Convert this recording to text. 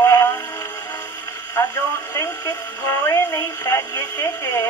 I don't think it's going, he said, yes it is.